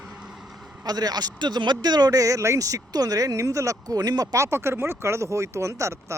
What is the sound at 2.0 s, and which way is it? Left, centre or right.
Speech, right.